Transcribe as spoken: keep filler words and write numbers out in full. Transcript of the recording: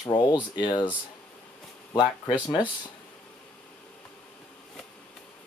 Rolls is Black Christmas.